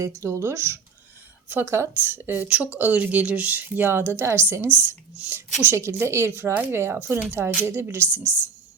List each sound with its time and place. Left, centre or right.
0.0 s speech: right